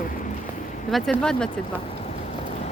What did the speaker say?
22 22.